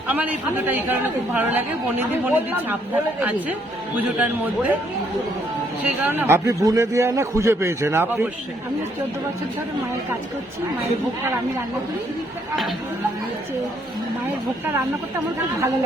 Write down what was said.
আমার এই পুজোটা এই কারণে খুব ভালো লাগে, বনেদি বনেদি ছাপ আছে পুজোটার মধ্যে, সেই কারণে। আপনি বুনে দিয়ে না খুঁজে পেয়েছেন আপনি? অবশ্যই। আমি 14 বছর ধরে মায়ের কাজ করছি। মায়ের ভোগটা আমি রান্না করি। হচ্ছে মায়ের ভোগটা রান্না করতে আমার খুব ভালো লাগে।